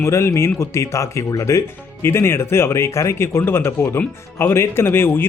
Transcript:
முரல் மீன் குத்தி தாக்கியுள்ளது. இதனையடுத்து அவரை கரைக்கு கொண்டு வந்த போதும் அவர் ஏற்கனவே உயிர்.